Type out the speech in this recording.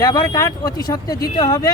Labour card অতি সত্ত্বে দিতে হবে।